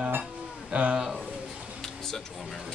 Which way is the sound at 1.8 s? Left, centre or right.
Centre.